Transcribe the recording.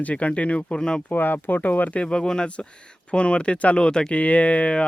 Continue पूर्ण फोटोवरती बघूनच फोनवरती चालू होतं की हे.